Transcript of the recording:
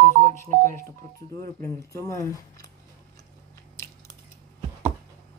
Сегодняшней, конечно, процедуры, прям лицо мое.